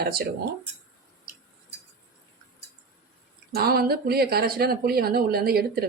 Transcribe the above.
கரைச்சிடுவோம். நான் வந்து புளியை கரைச்சிட்டு அந்த புளியை வந்து உள்ளேருந்து எடுத்துருவேன்.